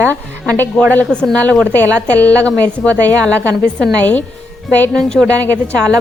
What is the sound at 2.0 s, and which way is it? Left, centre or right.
A woman's voice, left.